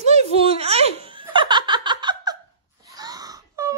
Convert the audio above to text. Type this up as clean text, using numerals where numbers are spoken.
It's not even.